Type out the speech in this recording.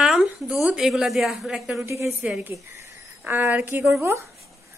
আম, দুধ এগুলা দিয়া একটা রুটি খাইছি আর কি। আর কি করব?